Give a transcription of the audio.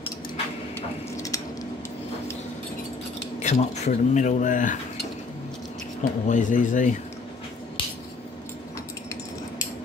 Come up through the middle there. Not always easy.